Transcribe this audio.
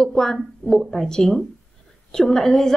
Cơ quan Bộ Tài chính. Chúng đã gây ra.